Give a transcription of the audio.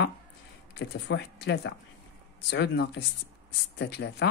3 في 1 3، 9 ناقص 6 3.